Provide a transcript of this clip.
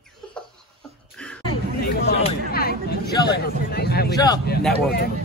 Networking.